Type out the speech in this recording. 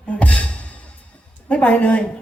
ไม่ไปเลย